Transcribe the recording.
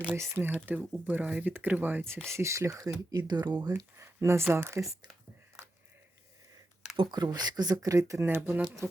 Весь негатив убираю, відкриваються всі шляхи і дороги на захист Покровську, закрите небо над.